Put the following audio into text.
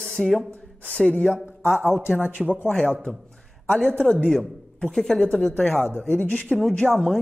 C seria a alternativa correta. A letra D, por que que a letra D está errada? Ele diz que no diamante